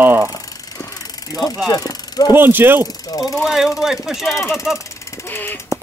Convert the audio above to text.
Come on, Jill. All the way, all the way. Push it up, up, up.